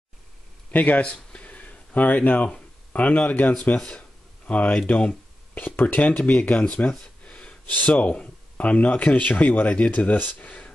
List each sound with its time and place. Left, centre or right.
0.7 s speech: left
1.0 s a sound: left
2.9 s speech: left
3.7 s speech: centre
4.5 s speech: left